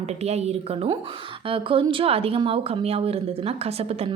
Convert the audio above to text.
குவான்டிட்டியாக இருக்கணும். கொஞ்சம் அதிகமாகவும் கம்மியாகவும் இருந்ததுன்னா கசப்பு தன்மை.